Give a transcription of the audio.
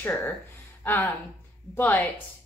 Sure. But